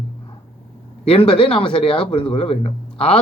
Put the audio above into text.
என்பதை நாம் சரியாக புரிந்து கொள்ள வேண்டும்.